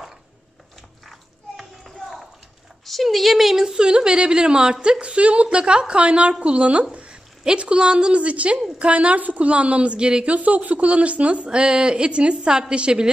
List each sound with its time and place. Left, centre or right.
2.0 s a sound: centre
2.8 s a woman's voice: centre; by 10.3 s right
10.3 s a woman's voice: right